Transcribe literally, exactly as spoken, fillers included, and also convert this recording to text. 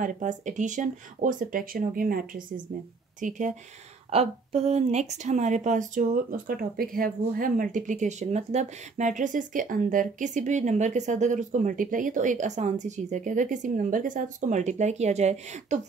हमारे पास एडिशन और सब्ट्रैक्शन होगी मैट्रिसेस में, ठीक है। अब नेक्स्ट हमारे पास जो उसका टॉपिक है वो है मल्टीप्लिकेशन। मतलब मैट्रिसेस के अंदर किसी भी नंबर के साथ अगर उसको मल्टीप्लाई, ये तो एक आसान सी चीज़ है कि अगर किसी नंबर के साथ उसको मल्टीप्लाई किया जाए तो।